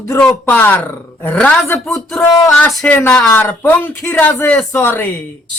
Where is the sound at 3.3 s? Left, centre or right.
Left.